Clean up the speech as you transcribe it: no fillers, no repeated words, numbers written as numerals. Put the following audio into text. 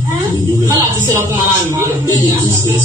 De douleur Hali a tɛ se ka kuma n'a ɲuman na. Et de tristesse.